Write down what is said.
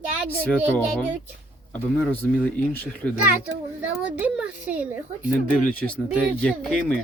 Святого, аби ми розуміли інших людей, Тату, заводи машини. Хоч не дивлячись на те, якими.